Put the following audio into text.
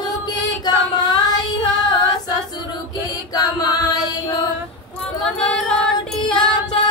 की कमाई हो, ससुर की कमाई हो, रोटिया।